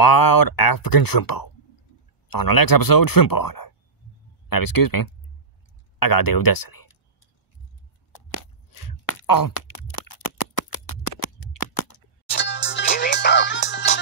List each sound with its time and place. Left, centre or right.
0.0 s speech: left
8.3 s a sound: left
12.3 s music: centre